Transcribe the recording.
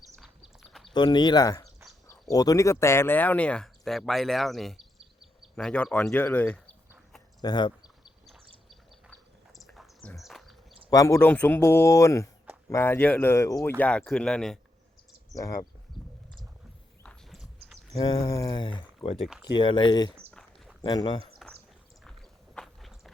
ต้นนี้ล่ะ โอ้ต้นนี้ก็แตกแล้วเนี่ย แตกใบแล้วนี่ นะยอดอ่อนเยอะเลย นะครับ ความอุดมสมบูรณ์มาเยอะเลย โอ้ยากขึ้นแล้วนี่ นะครับ เฮ้ยกว่าจะเคลียร์อะไร นั่นเนาะ